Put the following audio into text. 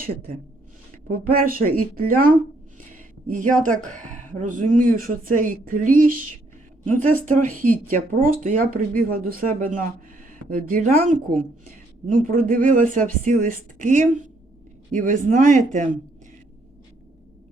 Бачите? По-перше, і тля, і я так розумію, що це і кліщ. Ну, це страхіття. Просто я прибігла до себе на ділянку, ну, продивилася всі листки, і ви знаєте,